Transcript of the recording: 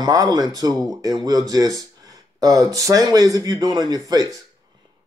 Modeling tool and we'll just, same way as if you're doing on your face.